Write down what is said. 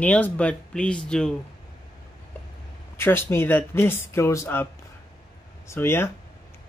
Nails, but please do trust me that this goes up. So yeah.